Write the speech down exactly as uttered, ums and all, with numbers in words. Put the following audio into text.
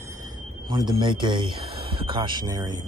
Wanted to make a cautionary.